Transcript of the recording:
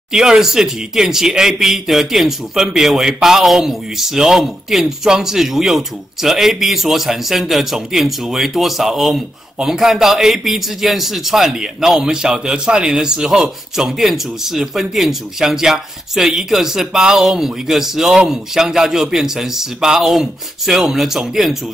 第24题，电器 AB 的电阻分别为8欧姆与10欧姆，电装置如右图，则 AB 所产生的总电阻为多少欧姆？我们看到 AB 之间是串联，那我们晓得串联的时候，总电阻是分电阻相加，所以一个是8欧姆，一个10欧姆，相加就变成18欧姆，所以我们的总电阻。